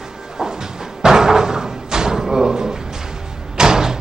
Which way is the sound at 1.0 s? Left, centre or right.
Right.